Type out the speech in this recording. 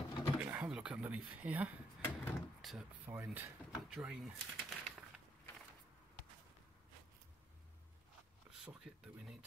We're going to have a look underneath here to find the drain socket that we need.